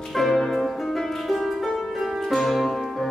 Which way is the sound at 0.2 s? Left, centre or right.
Centre.